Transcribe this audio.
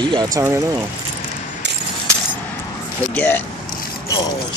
You gotta turn it on. Forget. Oh.